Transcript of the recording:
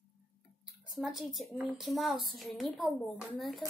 Смотрите, Микки Маус уже не поломан этот.